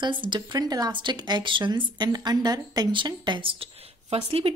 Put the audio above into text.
Discuss different elastic actions and under tension test. Firstly, we